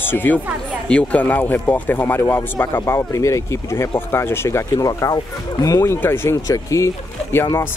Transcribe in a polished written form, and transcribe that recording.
Viu? E o canal Repórter Romário Alves Bacabal, a primeira equipe de reportagem a chegar aqui no local. Muita gente aqui e a nossa